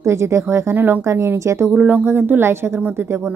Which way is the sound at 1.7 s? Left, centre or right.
Right.